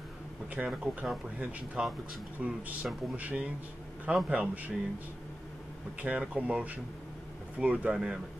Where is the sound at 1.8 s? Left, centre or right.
Centre.